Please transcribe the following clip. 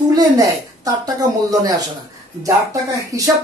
তুলে নেয় তার টাকা মূলধনে আসে না, যার টাকা হিসাব।